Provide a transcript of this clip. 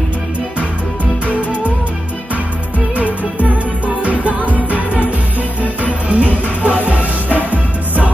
Én csak nem mondtam nemet, mint az este.